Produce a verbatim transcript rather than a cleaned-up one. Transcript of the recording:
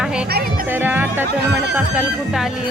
आहे. तर आता तुम्ही म्हणत असाल कुठं आली.